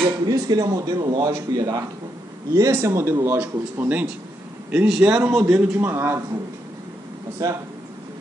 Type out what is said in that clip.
E é por isso que ele é um modelo lógico hierárquico. E esse é o modelo lógico correspondente. Ele gera um modelo de uma árvore. Tá certo?